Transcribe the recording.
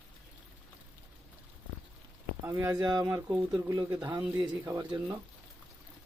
আমি আজ আমার কবুতরগুলোকে ধান দিয়েছি খাবার জন্য।